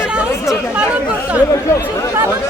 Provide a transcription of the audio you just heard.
Şahıs çıkmalı buradan. Çıkmalı.